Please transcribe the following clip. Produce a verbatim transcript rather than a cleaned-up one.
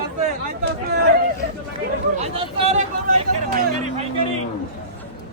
আইতাছে।